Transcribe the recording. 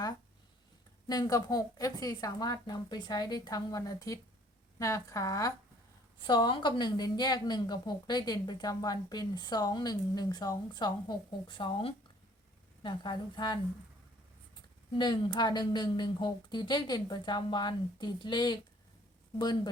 1 กับ 6 FC สามารถนำไปใช้ได้ทั้งวันอาทิตย์นะคะ2กับ 1 เด่นแยก 1 กับ 6 ได้เด่นประจำวันเป็น 2 1 1 2 2 6 6 2 นะคะทุกท่าน 1 ค่ะ 1 1 1 6 ติดเลขเด่นประจำวัน ติดเลข เบิ้ล